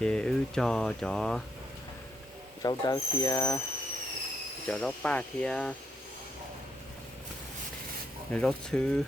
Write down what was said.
Ces wb cog cov zaub dawb thiab cov zaub paj thiab zaub txhwb.